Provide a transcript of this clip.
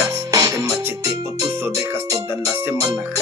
Te macheteo tus orejas toda la semana.